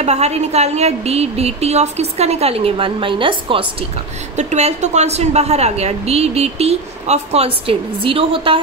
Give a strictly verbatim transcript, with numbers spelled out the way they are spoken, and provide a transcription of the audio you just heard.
बाहर ही निकालनी है। D D T of किसका निकालेंगे, one minus cos T का। तो ट्वेल्व तो कांस्टेंट बाहर आ गया, d d t of constant zero होता है।